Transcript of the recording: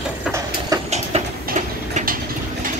(no speech)